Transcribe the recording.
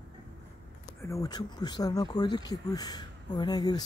Böyle uçum kuşlarına koyduk ki kuş oyuna girsin.